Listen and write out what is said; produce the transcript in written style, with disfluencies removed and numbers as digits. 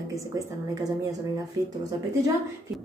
Anche se questa non è casa mia, sono in affitto, lo sapete già.